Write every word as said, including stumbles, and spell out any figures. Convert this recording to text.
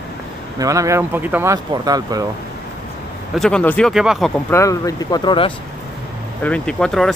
Me van a mirar un poquito más por tal, pero... De hecho, cuando os digo que bajo a comprar el veinticuatro horas, el veinticuatro horas.